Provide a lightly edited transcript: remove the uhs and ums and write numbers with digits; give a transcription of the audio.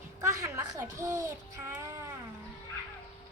ก็หั่นมะเขือเทศค่ะ